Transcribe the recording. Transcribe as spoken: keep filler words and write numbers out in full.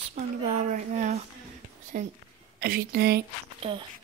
SpongeBob right now. And if you think, uh,